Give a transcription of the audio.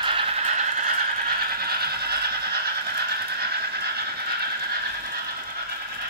(no speech)